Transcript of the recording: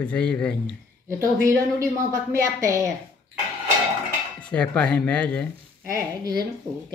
Pois aí, velhinha. Eu tô virando limão pra comer a pé. Isso é pra remédio, é? É, dizendo que.